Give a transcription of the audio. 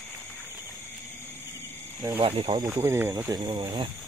Đang qua đi khỏi bộ chú cái này nói chuyện với mọi người ha.